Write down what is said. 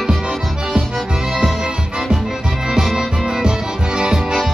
(no speech)